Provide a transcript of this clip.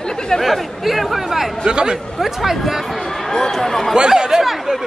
Look at them coming. Look at them coming by. They're coming. Go try their food. Go try my Where's that? Their food?